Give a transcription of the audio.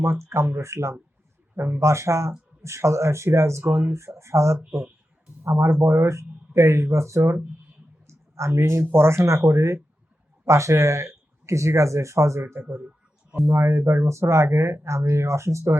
মোহাম্মদ কামরুল ইসলাম, বাসা সিরাজগঞ্জ, শাহজাদপুর। আমার বয়স 23 বছর। আমি পড়াশোনা করি, পাশে কৃষিকাজে সহযোগিতা করি। 9-10 বছর আগে আমি অসুস্থ।